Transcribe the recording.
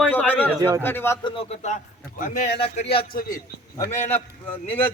સરકારી વાત ન કરતા. અમે એના કર્યા જ છે, અમે એના નિવેદન.